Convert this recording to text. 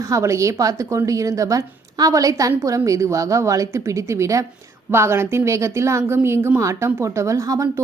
அவளையே பார்த்து கொண்டு இருந்தவன் அவளை தன்புறம் மெதுவாக வளைத்து பிடித்துவிட வாகனத்தின் வேகத்தில் அங்கும் இங்கும் ஆட்டம் போட்டவள் அவன்.